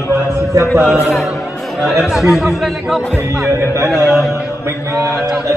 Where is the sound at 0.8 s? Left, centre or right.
Centre.